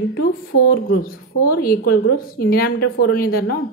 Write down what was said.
Into 4 groups, 4 equal groups. In denominator 4 only there, no?